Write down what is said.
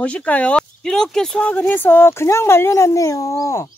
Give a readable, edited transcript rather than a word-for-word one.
보실까요? 이렇게 수확을 해서 그냥 말려놨네요.